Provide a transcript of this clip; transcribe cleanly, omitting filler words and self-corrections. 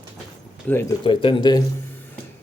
Zejdę tutaj tędy.